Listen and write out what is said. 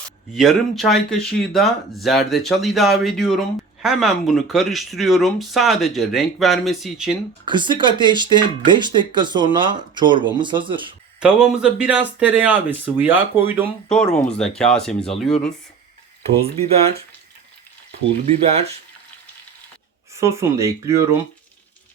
Yarım çay kaşığı da zerdeçal ilave ediyorum. Hemen bunu karıştırıyorum. Sadece renk vermesi için. Kısık ateşte 5 dakika sonra çorbamız hazır. Tavamıza biraz tereyağı ve sıvı yağ koydum. Çorbamızda kasemizi alıyoruz. Toz biber, pul biber, sosunu da ekliyorum.